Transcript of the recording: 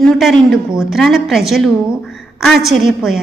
102 గోత్రాల ప్రజలు ఆశ్చర్యపోయారు.